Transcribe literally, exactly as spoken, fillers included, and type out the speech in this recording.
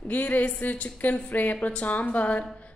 Key rice, chicken fry, அப்புறம் சாம்பார்.